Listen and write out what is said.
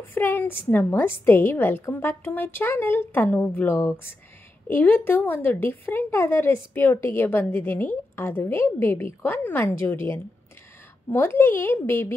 Friends, ನಮಸ್ತೆ. Welcome back to my channel Tanu vlogs. ಇವತ್ತು ಒಂದು ಡಿಫ್ರೆಂಟ್ ಆದ ರೆಸಿಪಿ ಒಟ್ಟಿಗೆ ಬಂದಿದ್ದೀನಿ, ಅದುವೇ baby corn manchurian. ಮೊದಲಿಗೆ ಬೇಬಿ